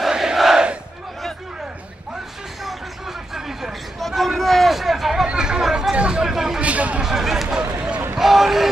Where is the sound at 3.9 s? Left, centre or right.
Centre.